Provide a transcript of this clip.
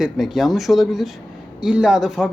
Etmek yanlış olabilir. İlla da